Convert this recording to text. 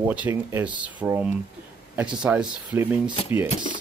Watching is from Exercise Flaming Spears.